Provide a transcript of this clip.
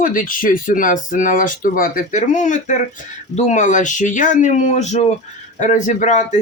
Ходить щось у нас налаштувати термометр. Думала, що я не можу розібратися.